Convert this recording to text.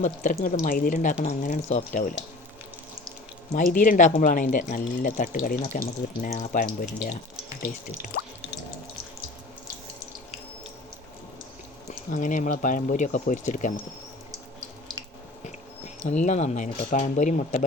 അത്രക്കും ഇങ്ങോട്ട് മൈദയിലുണ്ടാക്കണം അങ്ങനെയാണ് സോഫ്റ്റ് ആവില്ല. മൈദയിലുണ്ടാക്കുമ്പോഴാണ് അതിന്റെ നല്ല തട്ടുകടയിൽ നിന്നൊക്കെ നമുക്ക് കിട്ടുന്ന ആ പഴംപൊരിന്റെ ആ ടേസ്റ്റ് കിട്ടും. അങ്ങനെ നമ്മളെ പഴംപൊരിയൊക്കെ പൊരിച്ചെടുക്കാം നമുക്ക്. നല്ല നന്നായി കേട്ടോ പഴംപൊരി മുട്ട.